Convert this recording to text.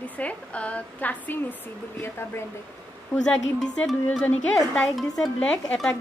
দিছে ক্লাছী মিচি বুলি এটা ব্ৰেণ্ডে। পূজা গিফ্ট দিছে দুয়োজনীকে, তাইক দিছে ব্লেক, এটাক।